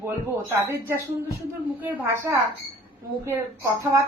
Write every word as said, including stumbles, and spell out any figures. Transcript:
বলবো, তাদের যা সুন্দর সুন্দর মুখের ভাষা, মুখের কথাবার্তা।